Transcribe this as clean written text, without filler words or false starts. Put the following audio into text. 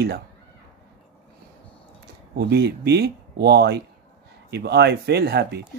و P Y، يبقى I feel happy.